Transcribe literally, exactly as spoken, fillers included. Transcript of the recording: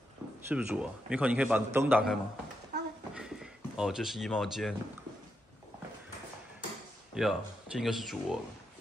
是不是主卧？米可，你可以把灯打开吗？哦，这是衣帽间。呀，这应该是主卧了。